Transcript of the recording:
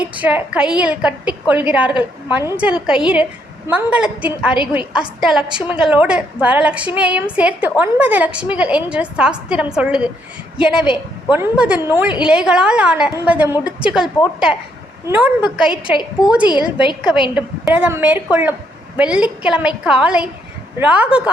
கயிற்றை கையில் கட்டிக்கொள்கிறார்கள். மஞ்சள் கயிறு மங்களத்தின் அறிகுறி. அஷ்டலட்சுமிகளோடு வரலட்சுமியையும் சேர்த்து 9 லட்சுமிகள் என்று சாஸ்திரம் சொல்லுது. எனவே 9 நூல் இழைகளால் ஆன 9 முடிச்சுகள் போட்ட நோன்பு கயிற்றை பூஜையில் வைக்க வேண்டும். விரதம் மேற்கொள்ளும் வெள்ளிக்கிழமை காலை ராகு.